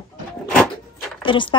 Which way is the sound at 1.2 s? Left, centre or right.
Centre.